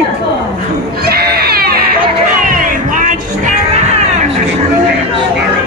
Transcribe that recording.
Yeah! Okay, watch the